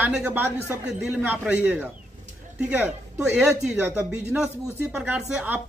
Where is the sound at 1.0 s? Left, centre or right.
Centre.